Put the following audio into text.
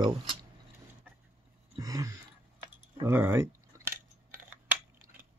All right.